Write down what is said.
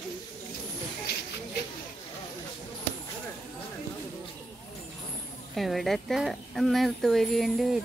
എവിടത്തെ നിർത്ത് വരേണ്ടി വരും.